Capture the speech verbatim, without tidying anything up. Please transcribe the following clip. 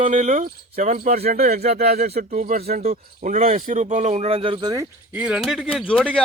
Seven percent, hexathiozax two percent ఉండడం, SC రూపంలో ఉండడం జరుగుతుంది. ఈ రెండింటికి జోడిగా.